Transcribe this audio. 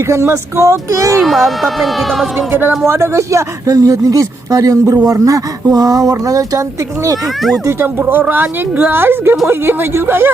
Ikan mas koki, mantap men, kita masukin ke dalam wadah guys ya. Dan lihat nih guys, ada yang berwarna, wah warnanya cantik nih, putih campur oranye guys, gemoy-gemoy juga ya.